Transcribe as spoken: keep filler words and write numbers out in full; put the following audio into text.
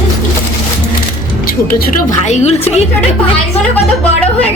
ছোট ছোট ভাইগুলো ছোট ভাইগুলো কত বড় হয়ে।